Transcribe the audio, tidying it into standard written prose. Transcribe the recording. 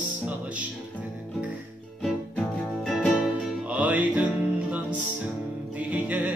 Savaşırdık. Aydınlansın diye.